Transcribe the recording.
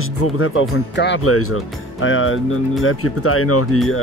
Als je het bijvoorbeeld hebt over een kaartlezer, nou ja, dan heb je partijen nog die